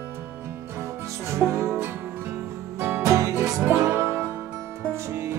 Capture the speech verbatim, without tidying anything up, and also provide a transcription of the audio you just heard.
It's true, it's not.